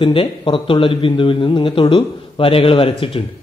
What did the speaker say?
പുറത്തുള്ള ഒരു ബിന്ദുവിൽ നിന്ന് നിങ്ങൾ തൊടു വരകൾ വരച്ചിട്ടുണ്ട്.